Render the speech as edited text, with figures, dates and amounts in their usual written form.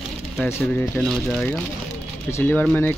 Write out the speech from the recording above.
पैसे भी रिटर्न हो जाएगा। पिछली बार मैंने।